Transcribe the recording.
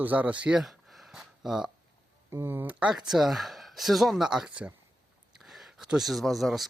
Зараз є акція, сезонна акція. Хтось із вас зараз.